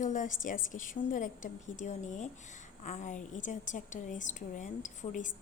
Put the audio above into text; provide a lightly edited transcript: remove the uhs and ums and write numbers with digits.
চলে আসছি আজকে সুন্দর একটা ভিডিও নিয়ে। আর এটা হচ্ছে একটা রেস্টুরেন্ট, ফুড।